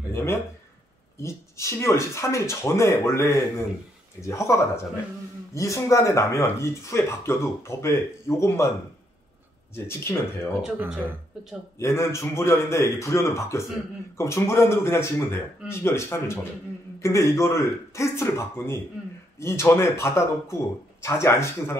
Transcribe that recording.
왜냐면 이 12월 23일 전에 원래는 이제 허가가 나잖아요. 이 순간에 나면 이 후에 바뀌어도 법에 요것만 이제 지키면 돼요. 그쵸, 그쵸, 그쵸. 얘는 준불연인데 이게 불연으로 바뀌었어요. 그럼 준불연으로 그냥 지면 돼요. 12월 23일 전에. 근데 이거를 테스트를 바꾸니 이 전에 받아놓고 자제 안 시킨 사람.